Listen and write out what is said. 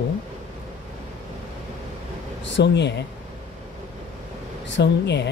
성에.